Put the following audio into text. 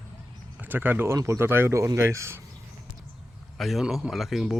At saka doon, punta tayo doon, guys. Ayun oh, malaking.